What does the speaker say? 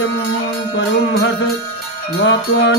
परमं हर्ष वाप्त्वा।